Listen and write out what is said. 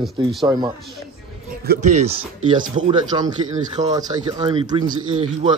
Do so much. Look at Piers, he has to put all that drum kit in his car, take it home, he brings it here, he works.